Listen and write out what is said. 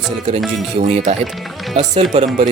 इचलकरंजी घेऊन येत आहेत अस्सल परंपरे.